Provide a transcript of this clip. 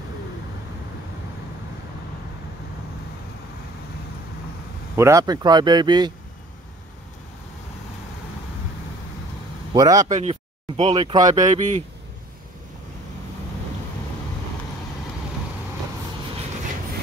What happened, crybaby? What happened, you bully crybaby?